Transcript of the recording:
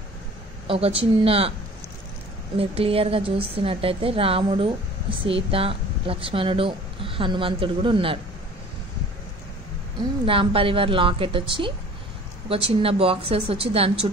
ఒక చిన్న మీరు క్లియర్గా చూస్తున్నట్టయితే రాముడు, సీత, లక్ష్మణుడు, హనుమంతుడు కూడా ఉన్నారు. రామ్ పరివార్ లాకెట్ వచ్చి ఒక చిన్న బాక్సెస్ వచ్చి దాని చుట్టూ.